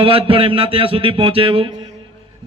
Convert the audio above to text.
અવાજ પણ એમના ત્યાં સુધી પહોંચે એવો.